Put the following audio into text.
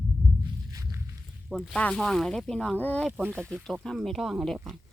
ฝนฟ้าห้องเลยเด้พี่น้องเอ้ยฝนก็สิตกห้ำไม่ท้องเลยเด้อค่ะ